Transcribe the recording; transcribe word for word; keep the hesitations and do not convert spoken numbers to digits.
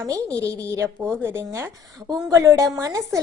நிறைவேற போகுதுங்க. உங்களோட மனசுல.